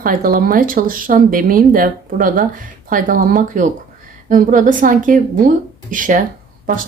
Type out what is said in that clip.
Faydalanmaya çalışan demeyeyim de burada faydalanmak yok. Burada sanki bu işe.